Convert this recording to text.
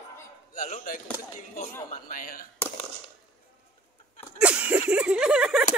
Là lúc đấy cũng cứ tim hôn vào mặt mày hả?